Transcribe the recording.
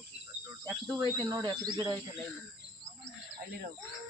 ಎಕ್ದು ಐತೆ ನೋಡಿ, ಎಕ್ದು ಗಿಡ ಐತಲ್ಲ ಇಲ್ಲಿ ಹಳ್ಳಿರವು.